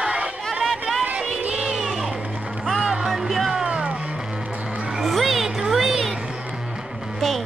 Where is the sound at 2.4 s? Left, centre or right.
Right.